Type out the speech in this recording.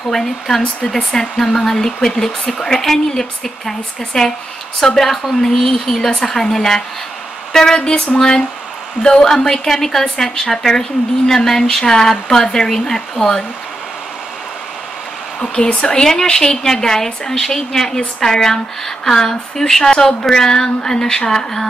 When it comes to the scent ng mga liquid lipstick or any lipstick, guys, kasi sobra akong nahihilo sa kanila. Pero this one, though amoy chemical scent siya, pero hindi naman siya bothering at all. Okay, so ayan yung shade niya, guys. Ang shade niya is parang fuchsia. Sobrang, ano siya,